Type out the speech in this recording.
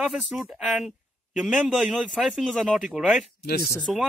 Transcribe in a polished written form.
Toughest route, and you remember, you know, five fingers are not equal, right? Yes, sir. So one.